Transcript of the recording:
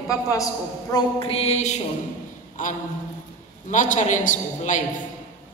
Purpose of procreation and nurturance of life.